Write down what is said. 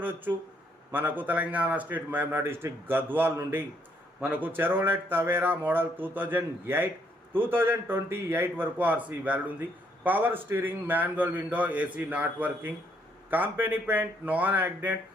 చూడొచ్చు. మనకు Telangana state Mahabubnagar district Gadwal నుండి మనకు Chevrolet Tavera model 2008, 2028 వరకు ఆర్సీ వ్యాలిడ్ ఉంది. Power steering, manual window, AC not working, company paint, non accident.